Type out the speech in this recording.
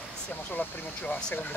Siamo solo al primo giorno, al secondo.